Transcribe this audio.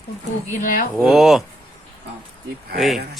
คุณครูกินแล้ว โอ้ อ้าว จิบหายแล้วนะ